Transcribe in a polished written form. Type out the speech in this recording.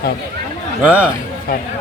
ครับ เออ ครับ